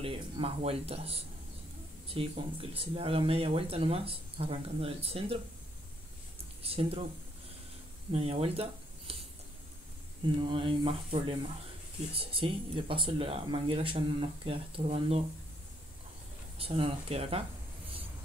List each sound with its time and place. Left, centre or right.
0.0 s speech: right
6.6 s speech: right
8.1 s speech: right
10.2 s speech: right
16.5 s speech: right